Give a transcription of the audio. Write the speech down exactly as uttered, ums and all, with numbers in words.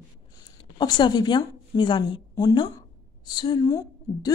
Observez bien, mes amis, on a seulement deux.